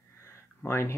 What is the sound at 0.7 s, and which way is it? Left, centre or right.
Speech, left.